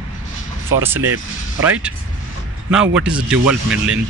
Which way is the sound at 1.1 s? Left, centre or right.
Centre.